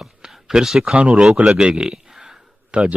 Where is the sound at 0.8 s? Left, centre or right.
Right.